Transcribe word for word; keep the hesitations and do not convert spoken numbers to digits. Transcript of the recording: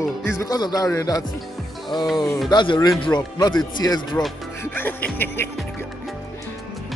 It's because of that rain. That's oh, that's a raindrop, not a tears drop.